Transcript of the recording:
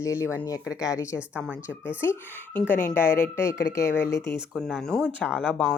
ఇవన్నీ ఎక్కడ క్యారీ చేస్తామని చెప్పేసి ఇంకా నేను డైరెక్ట్ ఇక్కడికే వెళ్ళి తీసుకున్నాను. చాలా బాగుంది.